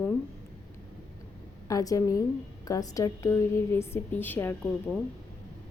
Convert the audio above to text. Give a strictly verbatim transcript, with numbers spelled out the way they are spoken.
আজ আমি কাস্টার্ড তৈরির রেসিপি শেয়ার করব।